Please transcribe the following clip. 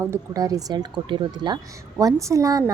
ಯಾವುದು ಕೂಡ ರಿಸಲ್ಟ್ ಕೊಟ್ಟಿರೋದಿಲ್ಲ. ಒಂದು ಸಲ.